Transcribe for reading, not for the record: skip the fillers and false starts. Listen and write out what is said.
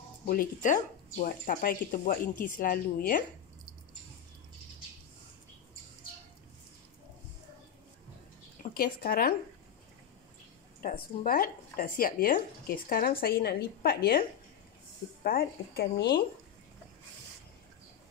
Boleh kita buat. Tak payah kita buat inti selalu ya. Okey, sekarang dah sumbat, dah siap ya. Okey, sekarang saya nak lipat dia. Lipat ikan ni.